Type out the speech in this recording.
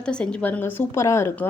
செஞ்சு பாருங்கள், சூப்பராக இருக்கும்.